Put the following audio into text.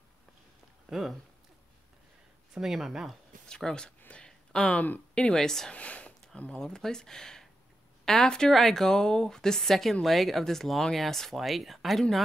Ugh. Something in my mouth. It's gross. Anyways, I'm all over the place. After I go the second leg of this long ass flight, I do not